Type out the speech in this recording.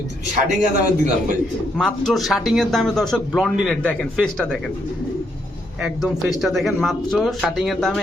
শার্টিং এর দামে দিলাম ভাই। মাত্র শার্টিং এর দামে দর্শক ব্লন্ডিনেট দেখেন, ফেসটা দেখেন, একদম ফেসটা দেখেন, মাত্র শার্টিং এর দামে।